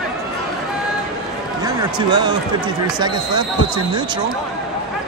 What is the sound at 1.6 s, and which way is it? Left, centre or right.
Basketball bounce, centre.